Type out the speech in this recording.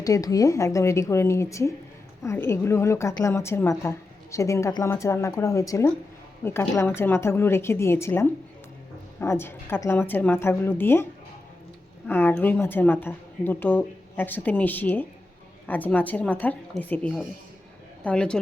কেটে ধুয়ে একদম রেডি করে নিয়েছি। আর এগুলো হলো কাতলা মাছের মাথা। সেদিন কাতলা মাছ রান্না করা হয়েছিল, ওই কাতলা মাছের মাথাগুলো রেখে দিয়েছিলাম। আজ কাতলা মাছের মাথাগুলো দিয়ে আর রুই মাছের মাথা দুটো একসাথে মিশিয়ে আজ মাছের মাথার রেসিপি হবে। তাহলে চলুন।